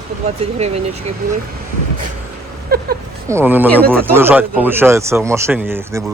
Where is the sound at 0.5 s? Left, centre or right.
Centre.